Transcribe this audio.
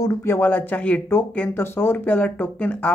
रुपया वाला चाहिए टोकन, तो 100 रुपया वाला टोकन।